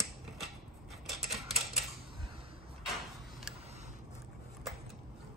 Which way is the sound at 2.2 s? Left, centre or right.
Centre.